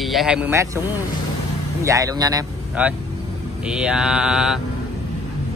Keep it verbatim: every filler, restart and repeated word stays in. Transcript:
Dây hai mươi mét súng cũng dài luôn nha anh em. Rồi thì à,